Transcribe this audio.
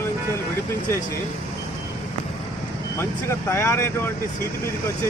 నుంచి విడిపించేసి మంచిగా తయారైనటువంటి సీటు మీదకి వచ్చేసి.